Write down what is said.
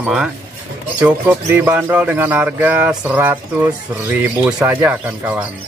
Cukup dibanderol dengan harga 100.000 saja kan kawan.